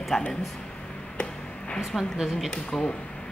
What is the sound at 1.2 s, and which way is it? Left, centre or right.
Music, left.